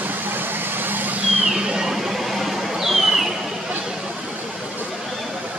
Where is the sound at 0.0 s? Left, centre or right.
Right.